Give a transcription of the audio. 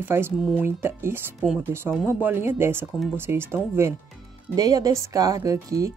Faz muita espuma, pessoal. Uma bolinha dessa, como vocês estão vendo. Dei a descarga aqui.